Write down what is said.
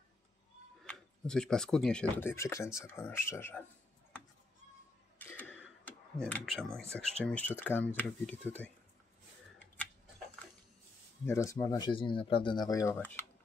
Dosyć paskudnie się tutaj przykręca, powiem szczerze. Nie wiem, czemu i tak z tymi szczotkami zrobili tutaj. Nieraz można się z nimi naprawdę nawojować.